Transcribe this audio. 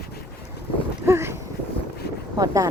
ฮอดด่าน